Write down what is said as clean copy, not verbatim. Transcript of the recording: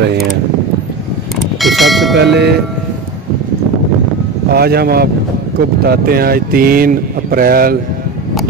रहे हैं। तो सबसे पहले आज हम आपको बताते हैं, आज 3 अप्रैल।